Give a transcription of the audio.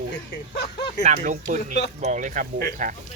น้ำลงปืนนี่บอกเลยค่ะบูดค่ะ